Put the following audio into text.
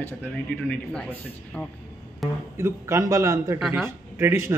ಆಗ್ತದೆ 90 to 95%. ಇದು ಕಾನ್ಬಾಲ ಅಂತ ಟ್ರೆಡಿಷನಲ್.